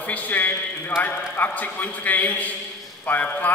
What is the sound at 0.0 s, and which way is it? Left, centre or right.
A man's voice, left.